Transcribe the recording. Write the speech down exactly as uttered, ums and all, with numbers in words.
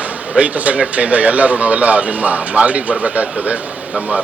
ರೈತ ಸಂಘಟನೆಯಿಂದ ಎಲ್ಲರೂ ನಾವೆಲ್ಲ ನಿಮ್ಮ ಮಾಗಡಿಗೆ ಬರಬೇಕಾಗ್ತದೆ. ನಮ್ಮ.